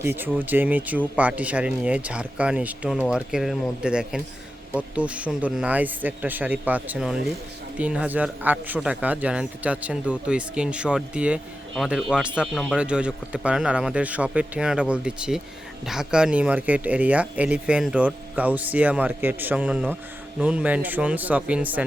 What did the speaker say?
কিছু জেমিচু পাটি শাড়ি নিয়ে ঝাড়খান্ড স্টোন ওয়ার্কের মধ্যে দেখেন কত সুন্দর নাইস একটা শাড়ি পাচ্ছেন অনলি 3800 টাকা। যারা নিতে চাচ্ছেন দ্রুত স্ক্রিনশট দিয়ে আমাদের হোয়াটসঅ্যাপ নাম্বারে যোগাযোগ করতে পারেন। আর আমাদের শপের ঠিকানাটা বলে দিচ্ছি, Dhaka New Market area, Elephant Road, Gausia market সংলগ্ন নুন mansion shopping centre.